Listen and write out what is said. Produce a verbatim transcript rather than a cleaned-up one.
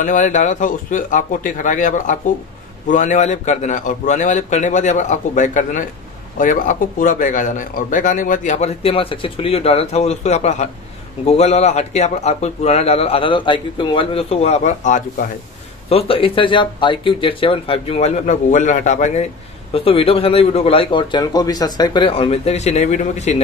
वाले डॉलर था उस पर आपको टिक हटा के यहाँ पर आपको पुराने वाले कर देना है। और पुराने वाले करने के बाद यहाँ पर आपको बैक कर देना है और यहाँ पर आपको पूरा बैक आ जाना है। और बैक आने के बाद यहाँ पर देखते हैं हमारा सक्सेसफुली जो डॉलर था वो दोस्तों यहाँ पर गूगल वाला हट के यहाँ पर आपको पुराना डॉलर आता था I Q के मोबाइल में दोस्तों वो यहाँ पर आ चुका है। दोस्तों इस तरह से आप I Q Z seven five G mobile में अपना गूगल हटा पाएंगे। दोस्तों वीडियो पसंद आई वीडियो को लाइक और चैनल को भी सब्सक्राइब करें और मिलते हैं किसी नई वीडियो में किसी।